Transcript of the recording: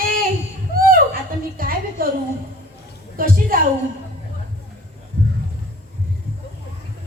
आता मी काय बी करू, कशी जाऊ?